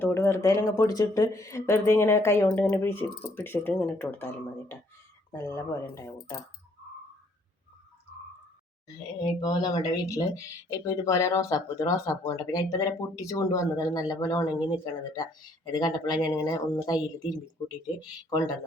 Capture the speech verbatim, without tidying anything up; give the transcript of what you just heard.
തോട് വെറുതെ അല്ലെങ്കിൽ പൊടിച്ചിട്ട് വെറുതെ ഇങ്ങനെ കൈ കൊണ്ട് ഇങ്ങനെ പിടിച്ച് പിടിച്ചിട്ട് ഇങ്ങനെ ഇട്ട് കൊടുത്താലും മതി കേട്ടോ. നല്ല പോലെ ഉണ്ടാവും കേട്ടോ. ഇപ്പോൾ നമ്മുടെ വീട്ടിൽ ഇപ്പോൾ ഇതുപോലെ റോസാപ്പൂ, ഇത് റോസാപ്പൂ കണ്ടപ്പോൾ ഞാൻ ഇപ്പോൾ തന്നെ പൊട്ടിച്ച് കൊണ്ടുവന്നതാണ്, നല്ലപോലെ ഉണങ്ങി നിൽക്കണത് കേട്ടോ. ഇത് കണ്ടപ്പോഴാണ് ഞാനിങ്ങനെ ഒന്ന് കയ്യിൽ തിരുമ്മി കൂട്ടിയിട്ട് കൊണ്ടുവന്നത്.